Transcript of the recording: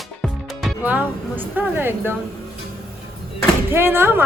वा, मस्त आलं एकदम. इथे ना.